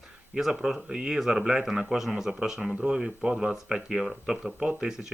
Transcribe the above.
І заробляйте на кожному запрошеному другові по 25 євро, тобто по 1000.